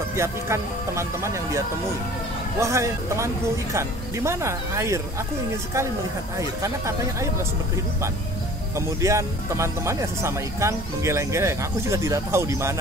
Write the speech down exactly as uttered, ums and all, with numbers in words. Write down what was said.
Setiap ikan teman-teman yang dia temui. Wahai temanku ikan, di mana air? Aku ingin sekali melihat air, karena katanya air adalah sumber kehidupan. Kemudian teman-temannya sesama ikan menggeleng-geleng, aku juga tidak tahu di mana.